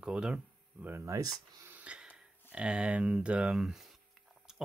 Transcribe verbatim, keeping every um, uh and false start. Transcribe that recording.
Encoder, very nice. And um,